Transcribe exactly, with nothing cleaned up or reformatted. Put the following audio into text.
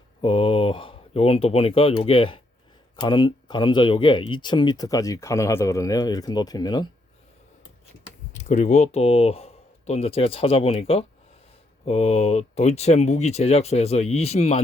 어, 요건 또 보니까 요게 가늠, 가늠자 요게 이천 미터까지 가능하다 그러네요. 이렇게 높이면은. 그리고 또, 또 이제 제가 찾아보니까, 어, 도이체 무기 제작소에서 이십만